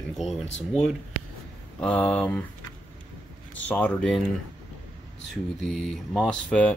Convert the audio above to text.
And glue and some wood. Soldered in to the MOSFET.